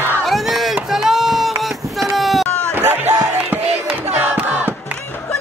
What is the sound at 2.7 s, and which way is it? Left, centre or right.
Music, right.